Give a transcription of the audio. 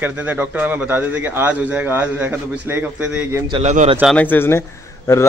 करते थे, डॉक्टर हमें बताते थे कि आज हो जाएगा, आज हो जाएगा। तो पिछले एक हफ्ते से ये गेम चल रहा था और अचानक से इसने।